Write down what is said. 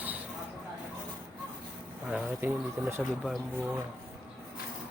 Makikita nyo dito na sa baba ang bunga.